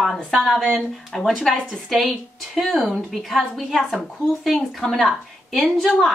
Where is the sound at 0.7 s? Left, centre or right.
Centre.